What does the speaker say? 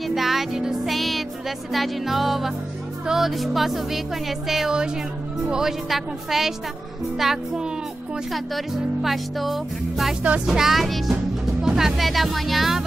Do centro, da Cidade Nova, todos possam vir conhecer hoje. Hoje está com festa, está com os cantores do pastor Charles, com café da manhã.